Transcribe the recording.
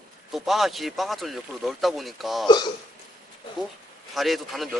또 바가 길이 바가 좀 옆으로 넓다 보니까 또 다리에도 닿는 면.